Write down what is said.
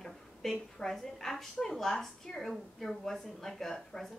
A big present. Actually, last year there wasn't like a present.